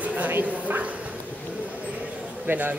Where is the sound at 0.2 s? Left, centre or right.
Right.